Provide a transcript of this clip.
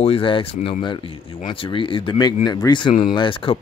Always ask, no matter you want to read to make recently in the last couple.